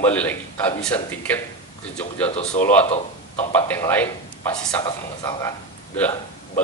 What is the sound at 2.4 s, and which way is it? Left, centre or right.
Speech, left.